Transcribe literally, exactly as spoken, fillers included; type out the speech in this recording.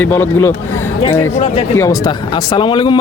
এই বলদগুলো আহ, কি অবস্থা। আসসালামু আলাইকুম।